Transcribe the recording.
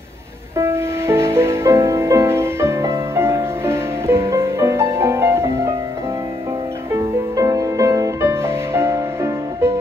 (no speech)